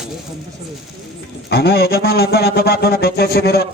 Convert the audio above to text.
అన్న యజమానులందరూ అందుబాటులో దయచేసి మీరు.